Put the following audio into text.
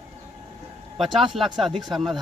50 लाख से अधिक सरना।